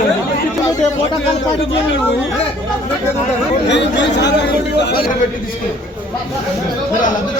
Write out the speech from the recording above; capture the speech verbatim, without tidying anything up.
పెట్టి తీసుకున్నాం.